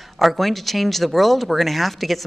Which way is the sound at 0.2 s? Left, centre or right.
Centre.